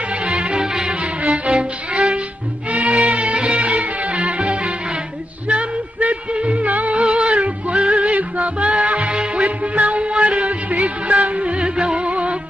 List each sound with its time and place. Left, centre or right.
0.1 s music: right
1.2 s music: right